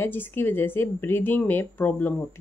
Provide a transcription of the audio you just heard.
जिसकी वजह से ब्रीदिंग में प्रॉब्लम होती है।